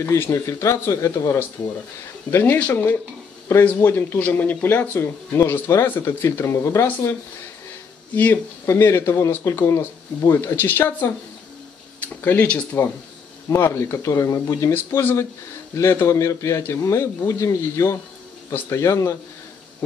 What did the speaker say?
Первичную фильтрацию этого раствора. В дальнейшем мы производим ту же манипуляцию множество раз. Этот фильтр мы выбрасываем. И по мере того, насколько у нас будет очищаться, количество марли, которое мы будем использовать для этого мероприятия, мы будем ее постоянно